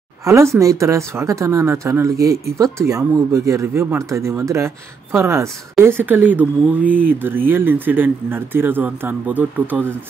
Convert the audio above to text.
Hello ಸ್ನೇಹಿತರ, ಸ್ವಾಗತ ನನ್ನ ಚಾನಲ್ಗೆ. ಇವತ್ತು ಯಾವ ಮೂವಿ ಬಗ್ಗೆ ರಿವ್ಯೂ ಮಾಡ್ತಾ ಇದೀವಿ ಅಂದರೆ ಫರಾಸ್. ಬೇಸಿಕಲಿ ಇದು ಮೂವಿ, ಇದು ರಿಯಲ್ ಇನ್ಸಿಡೆಂಟ್ ನಡೆದಿರೋದು ಅಂತ ಅನ್ಬೋದು. 2000.